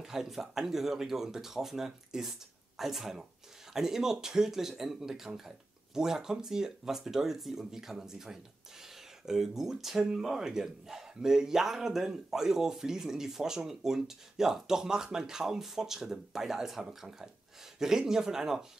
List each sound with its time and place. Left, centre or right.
0.0 s speech: centre